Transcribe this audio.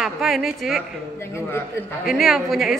Apa ini, Ci? Ini yang punya.